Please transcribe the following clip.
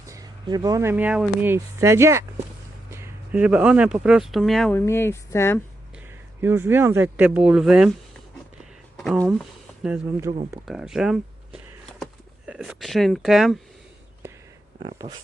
Żeby one miały miejsce. Gdzie? Żeby one po prostu miały miejsce już wiązać te bulwy. O, teraz wam drugą pokażę. Skrzynkę.